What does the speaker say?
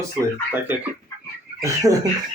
Так як.